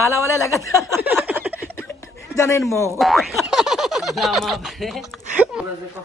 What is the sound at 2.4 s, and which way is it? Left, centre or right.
Speech, centre.